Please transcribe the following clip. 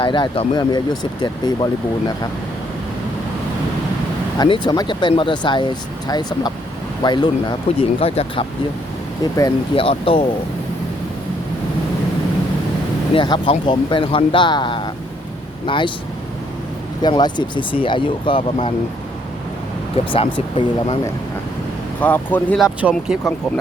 ได้ต่อเมื่อมีอายุ 17 ปีบริบูรณ์นะครับ อันนี้ส่วนมากจะเป็นมอเตอร์ไซค์ใช้สำหรับวัยรุ่นนะครับ ผู้หญิงก็จะขับที่เป็นเกียร์ออโต้ เนี่ยครับของผมเป็น Honda Nice เครื่อง 110 cc อายุก็ประมาณ เกือบ 30 ปีแล้วมั้งเนี่ยขอบคุณที่รับชมคลิปของผม.